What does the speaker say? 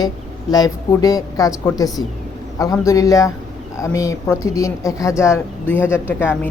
Life কোডে কাজ করতেছি। আলহামদুলিল্লাহ, আমি প্রতিদিন 1000 2000 টাকা আমি।